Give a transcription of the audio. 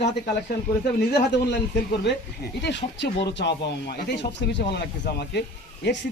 হাতে কালেকশন করেছে এবং নিজের হাতে অনলাইন সেল করবে, এটাই সবচেয়ে বড় চাওয়া পাওয়া মামা, এটাই সবচেয়ে বেশি ভালো লাগতেছে আমাকে। এর।